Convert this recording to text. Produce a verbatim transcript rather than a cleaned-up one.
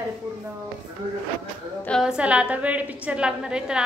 पूर्ण. तर चला, आता वेड पिक्चर लागणार आहे तर.